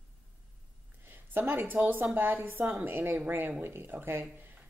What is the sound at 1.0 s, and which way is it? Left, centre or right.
A woman's voice, right.